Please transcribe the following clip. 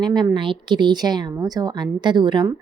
మేము నైట్కి రీచ్ అయ్యాము. సో అంత దూరం.